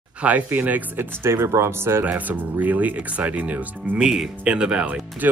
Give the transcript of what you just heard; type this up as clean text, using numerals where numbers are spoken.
Hi Phoenix, it's David Bromstad. I have some really exciting news. Me in the Valley.